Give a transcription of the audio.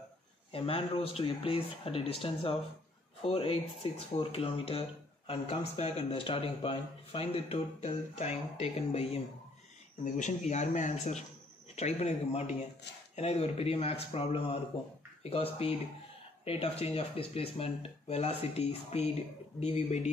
A man rows to a place at a distance of 4864 km and comes back at the starting point. Find the total time taken by him. இந்த கொஷனுக்கு யாருமே answer try பண்ணியிருக்க மாட்டீங்க. ஏன்னா இது ஒரு பெரிய maths ப்ராப்ளமாக இருக்கும். Because speed, rate of change of displacement, velocity, speed, dv by.